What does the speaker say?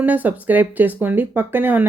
Subscribe చేసుకోండి. పక్కనే ఉన్న